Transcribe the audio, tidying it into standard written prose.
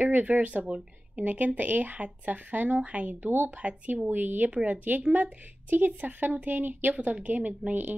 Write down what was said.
Irreversible، انك انت إيه؟ هتسخنه هيدوب، هتسيبه يبرد يجمد، تيجي تسخنه تاني يفضل جامد، ما إيه.